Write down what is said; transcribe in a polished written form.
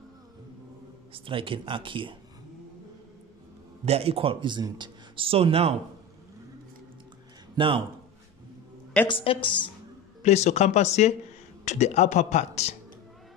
Strike an arc here. They are equal, isn't it? So now XX, place your compass here to the upper part.